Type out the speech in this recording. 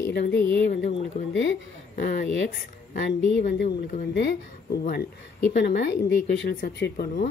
இதில் வந்து ஏ வந்து உங்களுக்கு வந்து X and B வந்து உங்களுக்கு வந்து 1. இப்போ நம்ம இந்த ஈக்குவேஷனை சப்ஸ்டியூட் பண்ணுவோம்.